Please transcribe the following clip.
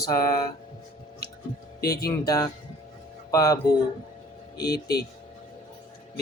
Sa Peking duck, pabo, itik.